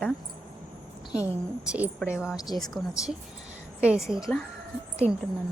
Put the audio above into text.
ఇప్పుడే వాష్ చేసుకొని వచ్చి ఫేస్ ఇట్లా తింటున్నాను.